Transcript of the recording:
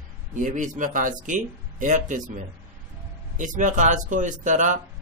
ये भी इसमें ख़ास की एक किस्म है। इसमें ख़ास को इस तरह।